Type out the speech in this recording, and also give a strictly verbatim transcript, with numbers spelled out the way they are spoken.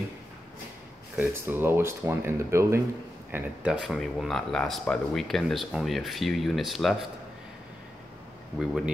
'Cause it's the lowest one in the building, and it definitely will not last by the weekend. There's only a few units left. We would need